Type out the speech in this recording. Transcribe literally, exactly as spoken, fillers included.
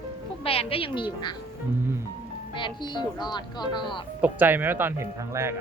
พวกแบรนด์ก็ยังมีอยู่นะ อืม แบรนด์ที่อยู่รอดก็รอด ตกใจไหมว่าตอนเห็นครั้งแรกอะ